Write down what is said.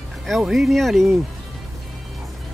É o Rio Mearim.